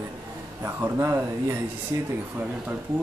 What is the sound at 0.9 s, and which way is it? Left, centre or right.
Speech, right.